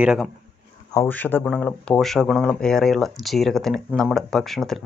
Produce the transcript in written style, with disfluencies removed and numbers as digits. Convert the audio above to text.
ജീരകം. ഔഷധ ഗുണങ്ങളും പോഷക ഗുണങ്ങളും ഏറെയുള്ള ജീരകത്തിന് നമ്മുടെ ഭക്ഷണത്തിൽ.